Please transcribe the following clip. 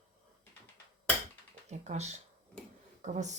Яка ж квасоля.